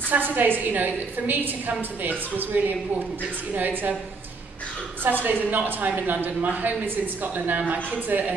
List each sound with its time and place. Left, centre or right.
0.1 s a woman's voice: right
5.0 s a woman's voice: right